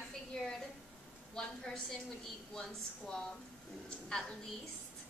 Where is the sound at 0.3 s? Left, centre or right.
Centre.